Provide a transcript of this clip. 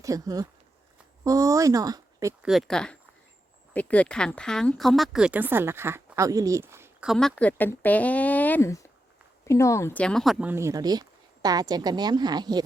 เถอะหือ โอ้ยเนาะ ไปเกิดกะ ไปเกิดข้างทาง เขามักเกิดจั่งซั้นล่ะค่ะ เอาอีหลี เขามักเกิดแปนๆ พี่น้อง แจงมาฮอดหม่องนี้แล้วเด้ ตาแจงกะแนมหาเห็ด